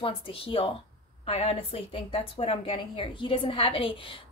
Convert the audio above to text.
Wants to heal. I honestly think that's what I'm getting here. He doesn't have any.